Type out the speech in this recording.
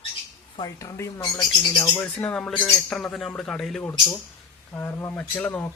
ഫൈറ്ററിന്റെയും നമ്മളെ കിളി ലവേഴ്സിനെ നമ്മളൊരു 8 എണ്ണത്തിന് നമ്മുടെ കടയിൽ കൊടുത്തു. കാരണം മറ്റുള്ള.